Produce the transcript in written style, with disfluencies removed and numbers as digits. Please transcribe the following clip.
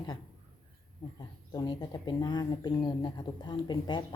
ค่ะ นะคะ ตรงนี้ก็จะเป็นนาคนะเป็นเงินนะคะ ทุกท่านเป็นแป๊ะ